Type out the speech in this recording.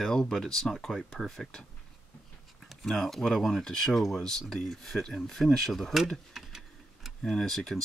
But it's not quite perfect. Now, what I wanted to show was the fit and finish of the hood, and as you can